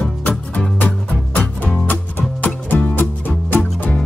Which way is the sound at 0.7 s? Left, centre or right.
Left.